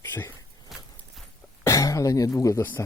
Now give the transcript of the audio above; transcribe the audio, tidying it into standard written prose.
Ale niedługo dostanę.